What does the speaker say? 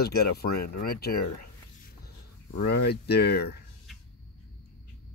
Got a friend right there. Right there.